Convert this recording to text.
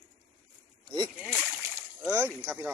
เอ้ย เอ้ย ครับพี่น้อง